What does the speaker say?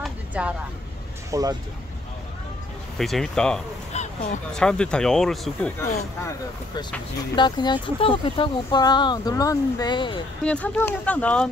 홀란드. 되게 재밌다. 사람들이 다 영어를 쓰고. 나 그냥 차 타고 배 타고 오빠랑 놀러 왔는데 그냥 탕평에 딱 나왔는데.